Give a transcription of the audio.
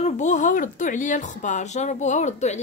جربوها وردوا عليا الخبار، جربوها وردوا عليا.